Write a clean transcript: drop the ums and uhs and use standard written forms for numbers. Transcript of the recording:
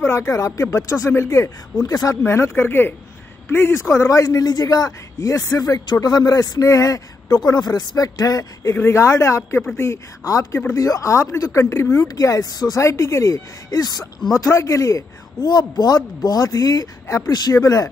पर आकर आपके बच्चों से मिलके उनके साथ मेहनत करके, प्लीज़ इसको अदरवाइज नहीं लीजिएगा। ये सिर्फ एक छोटा सा मेरा स्नेह है, token of respect है, एक रिगार्ड है आपके प्रति जो आपने जो कंट्रीब्यूट किया है इस सोसाइटी के लिए, इस मथुरा के लिए, वो बहुत बहुत ही अप्रिशिएबल है।